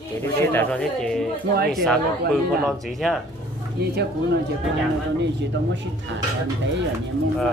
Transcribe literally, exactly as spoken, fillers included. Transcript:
Cái đi tại sao thế chị你啥个不不弄这些？你这古呢，就讲到你就到我是谈，没有你们。